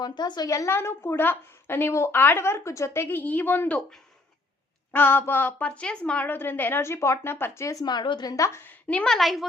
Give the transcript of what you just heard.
ಅಂತ. ಸೊ ಎಲ್ಲಾನು ಕೂಡ ನೀವು ಹಾರ್ಡ್ ವರ್ಕ್ ಜೊತೆಗೆ ಈ ಒಂದು ಪರ್ಚೇಸ್ ಮಾಡೋದ್ರಿಂದ, ಎನರ್ಜಿ ಪಾಟ್ನ ಪರ್ಚೇಸ್ ಮಾಡೋದ್ರಿಂದ ನಿಮ್ಮ ಲೈಫು.